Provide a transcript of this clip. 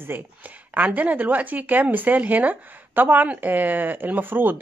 إزاي. عندنا دلوقتي كام مثال هنا. طبعا المفروض.